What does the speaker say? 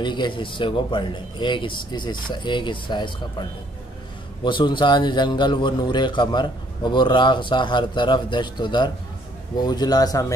के इस हिस्से को पढ़ लें, एक हिस्सा इसका पढ़ लें। वो सुनसान जंगल, वो नूरे कमर, वो बुर्राक सा हर तरफ दश्त दर, वो उजला सा।